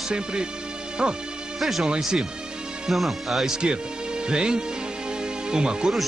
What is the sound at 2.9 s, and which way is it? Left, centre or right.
Speech, centre.